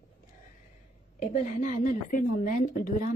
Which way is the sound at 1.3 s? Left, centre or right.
Left.